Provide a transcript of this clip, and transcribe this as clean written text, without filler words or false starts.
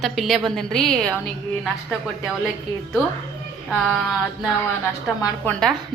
ಪಿಲ್ಲೆ ಬಂದೇನ್ರಿ, ಅವನಿಗೆ ನಾಷ್ಟ ಕೊಟ್ಟೆ, ಅವಲಕ್ಕಿ ಇತ್ತು, ಅದನ್ನ ನಾಷ್ಟ ಮಾಡ್ಕೊಂಡ.